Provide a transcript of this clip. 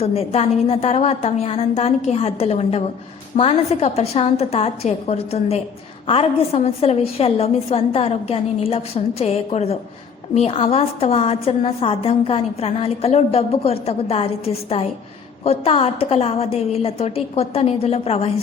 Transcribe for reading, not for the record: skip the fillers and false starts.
దాన్ని విన్న తర్వాత మీ ఆనందానికి హద్దులు ఉండవు. మానసిక ప్రశాంతత చేకూరుతుంది. ఆరోగ్య సమస్యల విషయాల్లో మీ స్వంత ఆరోగ్యాన్ని నిర్లక్ష్యం చేయకూడదు. మీ అవాస్తవ ఆచరణ సాధ్యం కాని ప్రణాళికలు డబ్బు కొరతకు దారితీస్తాయి. కొత్త ఆర్థిక లావాదేవీలతోటి కొత్త నిధులు ప్రవహిస్తాయి.